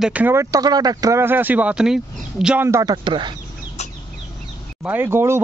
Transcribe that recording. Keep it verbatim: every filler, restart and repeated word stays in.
देखेंगे भाई, तगड़ा ट्रैक्टर है वैसे, ऐसी बात नहीं, जानदार ट्रैक्टर है भाई। गोलू।